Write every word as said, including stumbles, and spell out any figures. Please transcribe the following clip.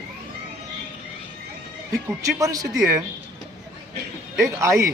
ही कुठची परिस्थिती आहे? एक आई.